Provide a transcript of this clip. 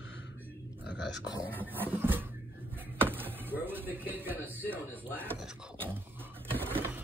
That guy's cool. Where was the kid gonna sit, on his lap? That's cool.